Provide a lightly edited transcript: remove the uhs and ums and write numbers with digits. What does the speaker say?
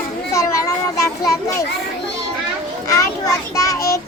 સરવાળાના દાખલા કહીશ. 8 વત્તા 1.